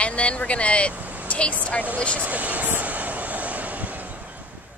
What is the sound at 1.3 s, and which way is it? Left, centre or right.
Speech, left.